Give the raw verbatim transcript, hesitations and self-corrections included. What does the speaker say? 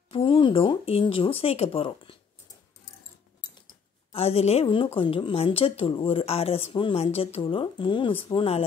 பூண்டும் இஞ்சும் சேர்க்க போகிறோம். அதிலே இன்னும் கொஞ்சம் மஞ்சத்தூள், ஒரு அரை ஸ்பூன் மஞ்சத்தூளும் மூணு ஸ்பூன் அளவு.